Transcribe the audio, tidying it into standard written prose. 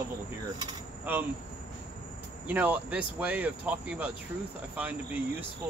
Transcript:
Here. You know, this way of talking about truth I find to be useful.